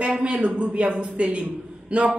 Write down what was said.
Fermer le groupe Yavuz Selim. Nos